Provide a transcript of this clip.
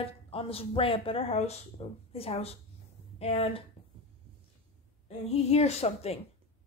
On this ramp at our house, his house, and he hears something.